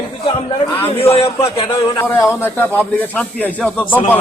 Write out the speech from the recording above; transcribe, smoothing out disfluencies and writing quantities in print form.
আমি ওই আব্বা কেন পরে এখন একটা পাবলিকের শান্তি আইছে, অত।